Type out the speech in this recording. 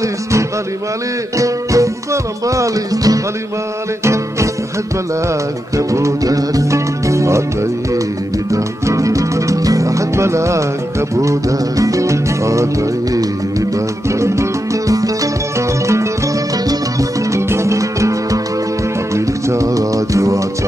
Qalimale balanbaalis qalimale axad balaanka boodaad adnaybidaanta axad balaanka boodaad adnaybidaanta. Biligtaadi waata.